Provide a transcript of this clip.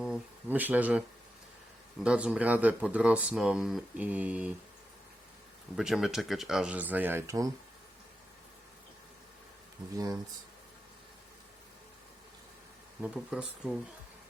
Myślę, że dadzą radę, podrosną i będziemy czekać, aż zajajczą. Więc no po prostu.